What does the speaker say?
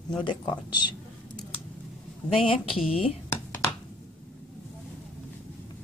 No decote. Vem aqui.